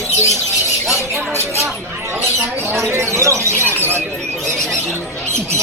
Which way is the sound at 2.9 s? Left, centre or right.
Right.